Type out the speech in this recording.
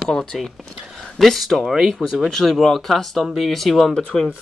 Quality. This story was originally broadcast on BBC One between